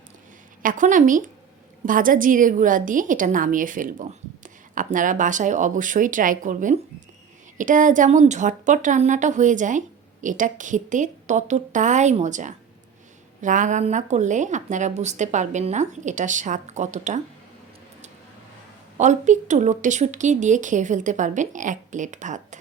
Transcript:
এখন আমি ভাজা জিরে গুঁড়া দিয়ে এটা নামিয়ে ফেলবো। আপনারা বাসায় অবশ্যই ট্রাই করবেন। এটা যেমন ঝটপট রান্নাটা হয়ে যায়, এটা খেতে ততটাই মজা। রান্না করলে আপনারা বুঝতে পারবেন না এটা স্বাদ কতটা। অল্প একটু লোট্টে শুটকি দিয়ে খেয়ে ফেলতে পারবেন এক প্লেট ভাত।